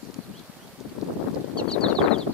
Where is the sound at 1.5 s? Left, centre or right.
Centre.